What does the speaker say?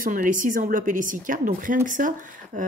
On a les 6 enveloppes et les 6 cartes, donc rien que ça,